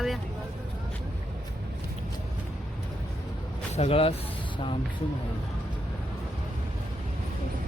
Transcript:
सगळा सामसूम आहे.